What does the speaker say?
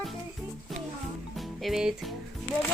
Evet.